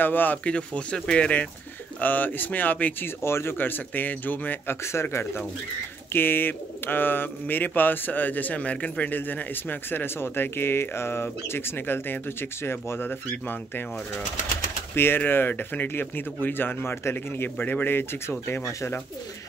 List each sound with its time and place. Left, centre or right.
0.0 s speech: left
0.5 s speech: centre
2.0 s speech: left
3.2 s speech: left
3.5 s speech: left
6.1 s speech: left
15.0 s speech: left